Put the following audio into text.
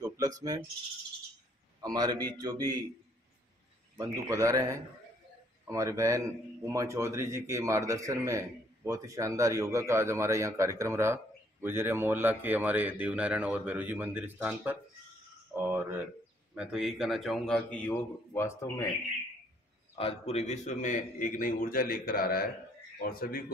के उपलक्ष्य में हमारे बीच जो भी बंधु पधारे हैं, हमारी बहन उमा चौधरी जी के मार्गदर्शन में बहुत ही शानदार योगा का आज हमारा यहाँ कार्यक्रम रहा गुजरिया मोहल्ला के हमारे देवनारायण और भैरवजी मंदिर स्थान पर। और मैं तो यही कहना चाहूँगा कि योग वास्तव में आज पूरे विश्व में एक नई ऊर्जा लेकर आ रहा है और सभी को।